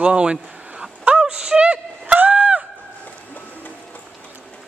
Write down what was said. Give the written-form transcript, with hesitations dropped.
Glowing. Oh shit! Ah!